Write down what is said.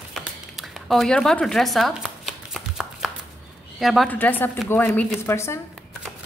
Oh, you're about to dress up. You're about to dress up to go and meet this person.